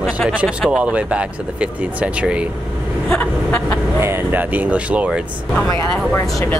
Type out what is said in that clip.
You know, chips go all the way back to the 15th century and the English lords. Oh my god, I hope Orange Chip doesn't.